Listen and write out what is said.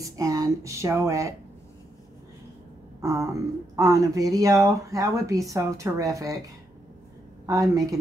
And show it on a video. That would be so terrific. I'm making